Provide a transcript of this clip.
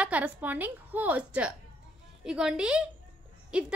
Corresponding host. ఇగోండి, if the